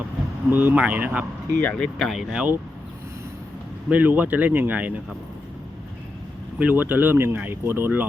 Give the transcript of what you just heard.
มือใหม่นะครับ ที่อยากเล่นไก่แล้ว ไม่รู้ว่าจะเล่นยังไงนะครับ ไม่รู้ว่าจะเริ่มยังไงกลัวโดนหลอก